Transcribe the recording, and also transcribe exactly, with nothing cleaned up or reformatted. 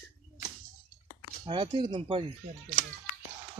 अरे तो एकदम पड़ी।